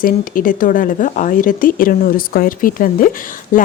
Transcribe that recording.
Send இடத்தோட அளவு 1200 square feet வந்து.